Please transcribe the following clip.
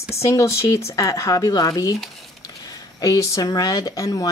Single sheets at Hobby Lobby. I used some red and